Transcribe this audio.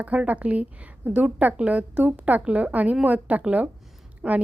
साखर टाकली, दूध टाकलं, तूप टाकलं आणि मध टाकलं. आणि.